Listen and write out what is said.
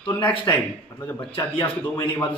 तो next time मतलब जब बच्चा दिया उसके 2 महीने के बाद।